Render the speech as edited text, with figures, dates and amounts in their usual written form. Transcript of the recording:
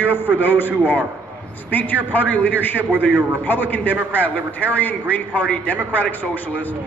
Here for those who are. Speak to your party leadership, whether you're a Republican, Democrat, Libertarian, Green Party, Democratic Socialist.